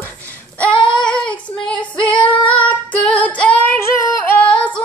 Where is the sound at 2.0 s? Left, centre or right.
Centre.